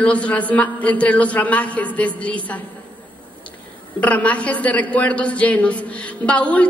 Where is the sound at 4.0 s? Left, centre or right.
Centre.